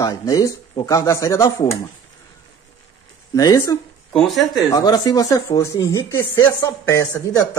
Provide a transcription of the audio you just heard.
Não é isso? Por causa da saída da forma. Não é isso? Com certeza. Agora, se você fosse enriquecer essa peça de detalhes,